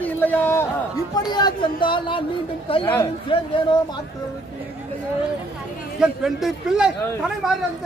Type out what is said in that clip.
இல்லையா? இப்படியா சென்றால் நான் மீண்டும் கைலாயம் சேர்வேனோ மாற்றுவதற்கு இல்லையே. என் பெண்டு பிள்ளை தலை மாறி.